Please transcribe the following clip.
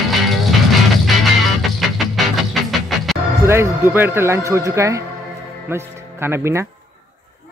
तो गाइस दोपहर का लंच हो चुका है, मस्त खाना पीना।